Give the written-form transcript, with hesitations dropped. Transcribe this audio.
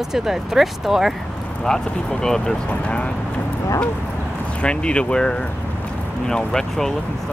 To the thrift store. Lots of people go to thrift store, man. Yeah. It's trendy to wear, you know, retro looking stuff.